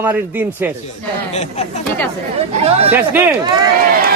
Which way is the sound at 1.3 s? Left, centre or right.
Left.